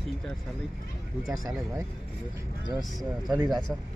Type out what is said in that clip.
3-4 सालै। 3-4 सालै भयो। जस चलिरहेछ।